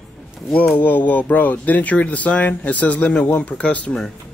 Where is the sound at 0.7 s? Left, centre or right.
Left.